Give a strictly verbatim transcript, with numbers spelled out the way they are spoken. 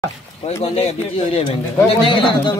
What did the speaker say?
कोई कौन बिजी हो रही है बैंक।